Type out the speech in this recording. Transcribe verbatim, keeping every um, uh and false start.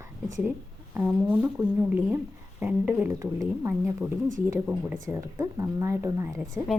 ഇച്ചിരി മൂന്ന് കുഞ്ഞുള്ളിയും രണ്ട് വെളുത്തുള്ളിയും മഞ്ഞൾപ്പൊടിയും ജീരകവും കൂടെ ചേർത്ത് നന്നായിട്ടൊന്ന് അരച്ച്.